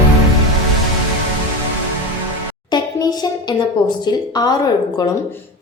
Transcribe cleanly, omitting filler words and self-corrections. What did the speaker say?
Technician എന്ന പോസ്റ്റിൽ 6 ഒഴിവുകളും.